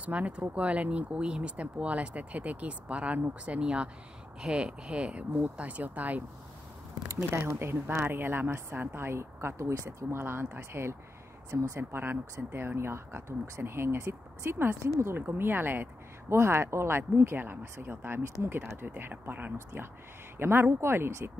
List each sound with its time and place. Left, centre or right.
0.0 s speech: right
7.2 s speech: right
14.8 s speech: right
15.1 s speech: right